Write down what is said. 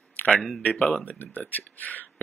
கண்டிப்பா வந்து நின்றாச்சு.